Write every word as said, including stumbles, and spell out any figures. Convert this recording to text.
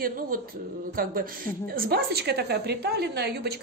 Ну вот, э, как бы с басочкой такая приталенная, юбочка.